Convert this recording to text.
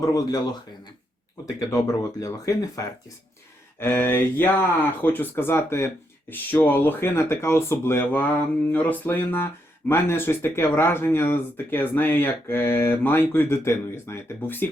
Добриво для лохини. Ось таке добриво для лохини Фертіс. Я хочу сказати, що лохина така особлива рослина. У мене щось таке враження таке з нею, як маленькою дитиною, знаєте, бо всі